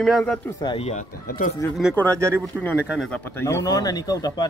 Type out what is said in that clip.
Nimeanza tu saa hii hata. Hata niko najaribu tu nionekane zapata hiyo. Na unaona nika utapata.